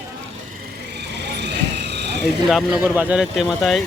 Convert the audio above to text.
এই রামনগর বাজারের তেমাথায়।